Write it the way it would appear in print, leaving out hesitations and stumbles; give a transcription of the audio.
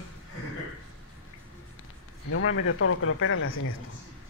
Normalmente a todo lo que lo operan le hacen esto.